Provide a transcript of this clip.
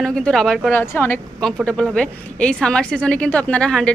কিন্তু রাবার করা আছে, অনেক কমফোর্টেবল হবে। এই সামার সিজনে কিন্তু আপনারা 100।